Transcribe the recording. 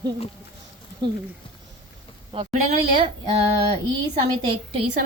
ഇവിടങ്ങളിൽ ഈ സമയത്ത്.